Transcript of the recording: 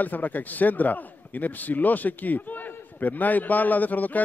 Σταυρακάκης, σέντρα, είναι ψηλός εκεί. Περνάει μπάλα, δεύτερο δοκάρι.